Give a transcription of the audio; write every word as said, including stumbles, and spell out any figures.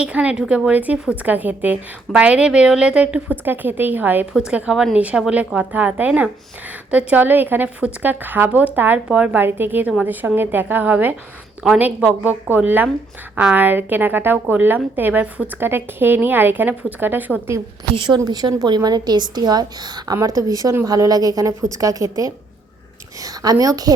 এইখানে ঢুকে পড়েছি ফুচকা খেতে। বাইরে বেরোলে তো একটু ফুচকা খেতেই হয়, ফুচকা খাওয়ার নেশা বলে কথা, তাই না? তো চলো এখানে ফুচকা খাবো, তারপর বাড়িতে গিয়ে তোমাদের সঙ্গে দেখা হবে। অনেক বকবক করলাম আর কেনাকাটাও করলাম, তো এবার ফুচকাটা খেয়ে নিই। আর এখানে ফুচকাটা সত্যি ভীষণ ভীষণ পরিমাণে টেস্টি হয়, আমার তো ভীষণ ভালো লাগে এখানে ফুচকা খেতে। আমিও খেয়ে।